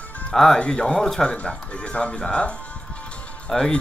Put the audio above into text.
아, 이게 영어로 쳐야 된다. 네, 죄송합니다. 아, 여기.